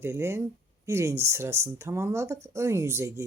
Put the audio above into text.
Modelin birinci sırasını tamamladık. Ön yüze.